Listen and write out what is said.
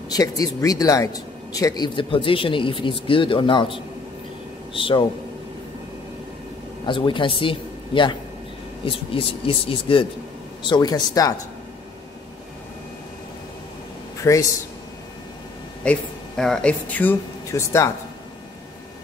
Check this red light. Check if the position, if it is good or not. So as we can see, yeah, it's good. So we can start. Press F2 to start.